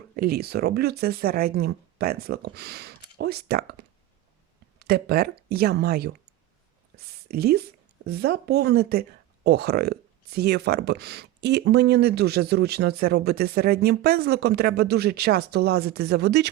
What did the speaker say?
Лісу. Роблю це середнім пензликом. Ось так. Тепер я маю ліс заповнити охрою, цією фарбою. І мені не дуже зручно це робити середнім пензликом, треба дуже часто лазити за водичкою.